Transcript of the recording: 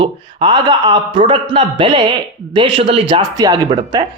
ಆಗ ಆ ಪ್ರಾಡಕ್ಟ್ನ ಬೆಲೆ ದೇಶದಲ್ಲಿ ಜಾಸ್ತಿ ಆಗಿಬಿಡುತ್ತೆ.